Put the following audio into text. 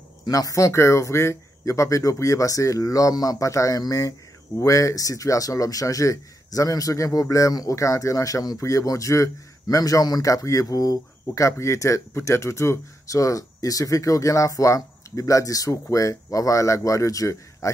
Nan fon kè yo vre, yo p ap ede w priye paske lòm pa ta renmen wè sitiyasyon lòm chanje. Zanmi m, si w gen pwoblèm, ou ka antre nan chanm ou priye Bondye. Menm jan yon moun ka priye pou ou, ou ka priye pou tèt ou tou. So, il suffit ke w gen lafwa. Bib la di si w kwè, w va wè la gloire de Dieu.